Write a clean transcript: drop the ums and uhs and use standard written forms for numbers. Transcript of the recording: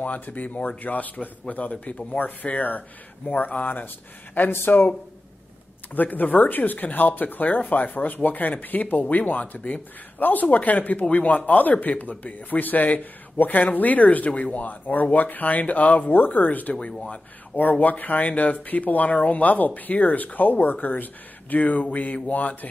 Want to be more just with other people, more fair, more honest. And so the virtues can help to clarify for us what kind of people we want to be, and also what kind of people we want other people to be. If we say, what kind of leaders do we want? Or what kind of workers do we want? Or what kind of people on our own level, peers, coworkers, do we want to